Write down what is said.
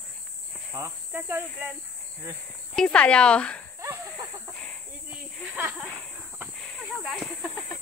Huh? Let's go to Glen. Start 了。 Easy. Guys.